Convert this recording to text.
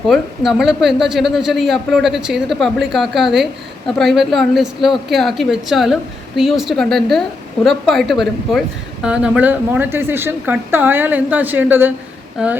അപ്പോൾ നമ്മളിപ്പോൾ എന്താ ചെയ്യേണ്ടതെന്ന് വെച്ചാൽ, ഈ അപ്ലോഡൊക്കെ ചെയ്തിട്ട് പബ്ലിക് ആക്കാതെ പ്രൈവറ്റിലോ അൺലിസ്റ്റിലോ ഒക്കെ ആക്കി വെച്ചാലും റീയൂസ്ഡ് കണ്ടൻറ്റ് ഉറപ്പായിട്ട് വരും. ഇപ്പോൾ നമ്മൾ മോണറ്റൈസേഷൻ കട്ടായാൽ എന്താ ചെയ്യേണ്ടത്?